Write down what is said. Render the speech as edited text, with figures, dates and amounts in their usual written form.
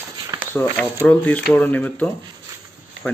So approval తీసుకోవడం నిమిత్తం.